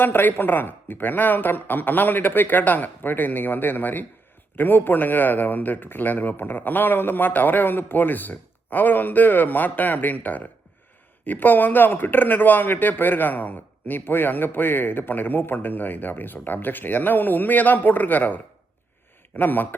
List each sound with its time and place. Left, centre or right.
0.0 s speech: left
19.4 s speech: left